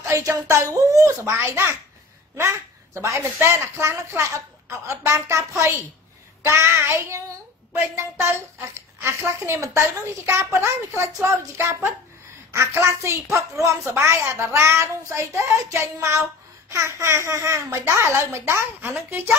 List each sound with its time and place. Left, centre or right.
0.2 s child singing: right
19.0 s speech: right